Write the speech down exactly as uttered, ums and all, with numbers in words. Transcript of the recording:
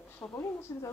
Favori natuurlijk.